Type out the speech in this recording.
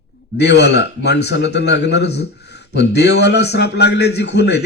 देवाला, माणसाला तर लागणारच, पण देवाला श्राप लागल्याची खून आहे.